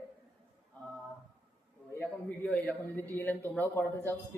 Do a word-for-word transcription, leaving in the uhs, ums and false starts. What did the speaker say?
আহ, তো এরকম ভিডিও, এরকম যদি টিএলএম তোমরাও করাতে চাও।